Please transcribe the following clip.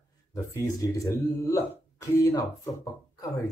இந்த fees details எல்லாம் க்ளீனாக அவ்வளோ பக்காவாக.